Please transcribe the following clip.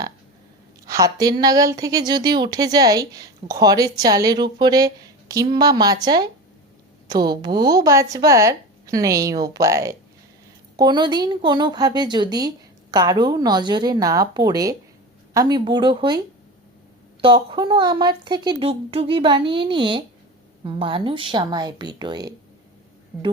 হাতের নাগাল থেকে যদি উঠে যাই ঘরের চালের উপরে কিংবা মাচায়, তবুও বাঁচবার নেই উপায়। কোনোদিন কোনোভাবে যদি কারো নজরে না পড়ে আমি বুড়ো হই, তখনও আমার থেকে ডুগডুগি বানিয়ে নিয়ে মানুষ আমায় পিটোয়।